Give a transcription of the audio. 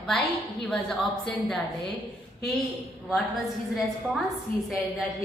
Why he was absent that day? What was his response? He said that